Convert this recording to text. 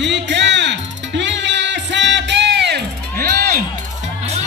3, 2, 1. Ayo.